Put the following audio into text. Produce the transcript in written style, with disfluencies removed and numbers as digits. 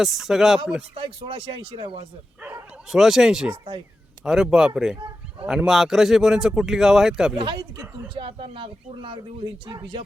सगळं आपलं. स्थायिक 1680 आहे वाजर. 1680? स्थायिक. अरे बापरे. आणि मग 1100 पर्यंत कुठली गावं आहेत का आपली? आहेत की तुमच्या आता नागपूर, नागदेऊळ ह्यांची.